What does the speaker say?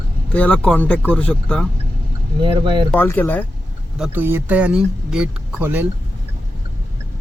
तर याला कॉन्टॅक्ट करू शकता. Near by. Call केलाय, आता तो येतोय आणि गेट खोलेल.